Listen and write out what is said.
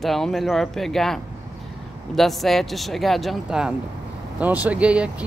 Então, melhor pegar o das 7 e chegar adiantado. Então, eu cheguei aqui.